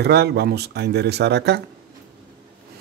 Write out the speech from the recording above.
Vamos a enderezar acá.